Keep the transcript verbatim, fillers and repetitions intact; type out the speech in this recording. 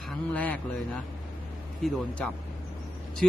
ครั้งแรกเลยนะ ที่โดนจับ เชื่อ